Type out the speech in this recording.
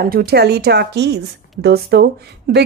To Telly Talkies. दोस्तों, big